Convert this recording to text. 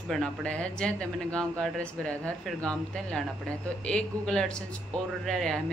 भरना पड़ा है, जहाँ तक मैंने गांव का एड्रेस भरा था और फिर गांव तक लाना पड़ा है। तो एक गूगल एडसेंस और रह रहा है।